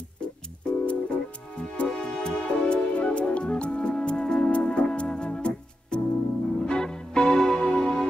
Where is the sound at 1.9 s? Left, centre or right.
Left.